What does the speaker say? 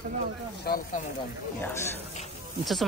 Yaxshi. Necha so'm?